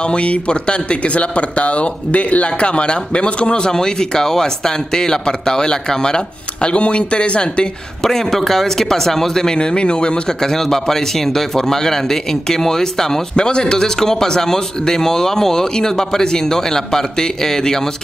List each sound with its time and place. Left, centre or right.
0.0 s a man's voice: left
6.7 s a man's voice: left
8.0 s speech: centre
9.6 s a man's voice: left
10.4 s speech: centre
13.4 s a man's voice: left